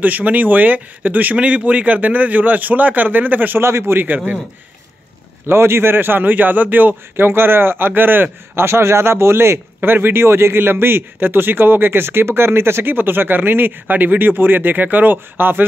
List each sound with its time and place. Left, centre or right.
0.0 s speech: right
3.6 s a man's voice: right
4.0 s speech: right
5.5 s a man's voice: right
9.8 s a man's voice: right